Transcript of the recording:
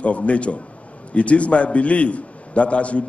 Of nature. It is my belief that as you